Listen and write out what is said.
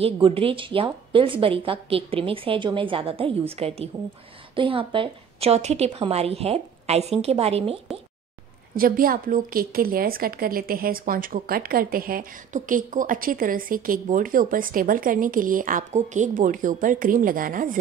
ये गुडरिच या पिल्सबरी का केक प्रीमिक्स है जो मैं ज़्यादातर यूज़ करती हूँ। तो यहाँ पर चौथी टिप हमारी है आइसिंग के बारे में। जब भी आप लोग केक के लेयर्स कट कर लेते हैं, स्पॉन्ज को कट करते हैं, तो केक को अच्छी तरह से केक बोर्ड के ऊपर स्टेबल करने के लिए आपको केक बोर्ड के ऊपर क्रीम लगाना।